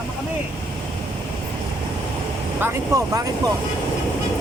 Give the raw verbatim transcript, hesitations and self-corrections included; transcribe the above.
Kami. Bakit po? Bakit po?